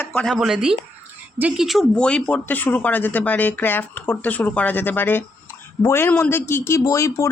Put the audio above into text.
কথা বলে দিই যে কিছু বই পড়তে শুরু করা যেতে পারে, ক্র্যাফট করতে শুরু করা যেতে পারে। বইয়ের মধ্যে কী কী বই।